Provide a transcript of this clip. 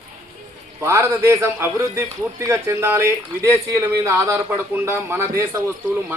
భారతదేశం అభివృద్ధి పూర్తిగా చెందాలి. విదేశీయుల మీద ఆధారపడకుండా మన దేశ వస్తువులు.